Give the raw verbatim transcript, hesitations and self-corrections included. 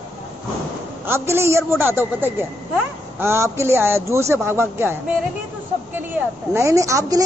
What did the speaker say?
आपके लिए एयरपोर्ट आता हूँ, पता है क्या? है? हाँ, आपके लिए आया, जू से भाग भाग के आया। मेरे लिए तो सबके लिए आता है। नहीं नहीं, आपके लिए।